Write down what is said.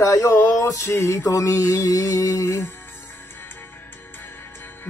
吉富。